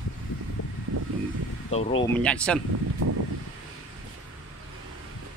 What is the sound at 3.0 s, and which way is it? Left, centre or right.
Vehicle, right.